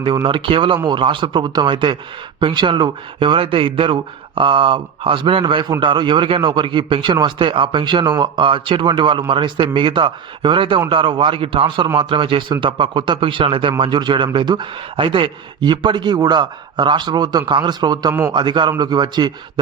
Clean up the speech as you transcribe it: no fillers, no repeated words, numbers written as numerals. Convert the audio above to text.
ఉన్నారు. కేవలము రాష్ట్ర ప్రభుత్వం అయితే పెన్షన్లు ఎవరైతే ఇద్దరు husband and wife ఉంటారో ఎవరికైనా ఒకరికి పెన్షన్ వస్తే ఆ పెన్షన్ వచ్చేటువంటి వాళ్ళు మరణిస్తే మిగతా ఎవరైతే ఉంటారో వారికి ట్రాన్స్ఫర్ మాత్రమే చేస్తుంది తప్ప కొత్త పెన్షన్ అయితే మంజూరు చేయడం లేదు. అయితే ఇప్పటికీ కూడా రాష్ట్ర ప్రభుత్వం, కాంగ్రెస్ ప్రభుత్వము అధికారంలోకి వచ్చి